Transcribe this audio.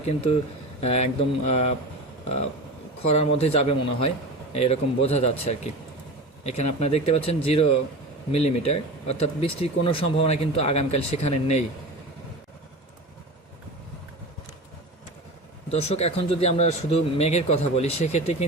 কিন্তু একদম খরার মধ্যে যাবে মনে হয়, এরকম বোঝা যাচ্ছে আর কি। এখানে আপনারা দেখতে পাচ্ছেন 0 মিলিমিটার, অর্থাৎ বৃষ্টির কোনো সম্ভাবনা কিন্তু আগামীকাল সেখানে নেই। দর্শক, এখন যদি আমরা শুধু মেঘের কথা বলি, সেক্ষেত্রে।